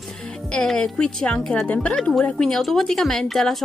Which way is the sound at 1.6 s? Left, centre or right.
Left.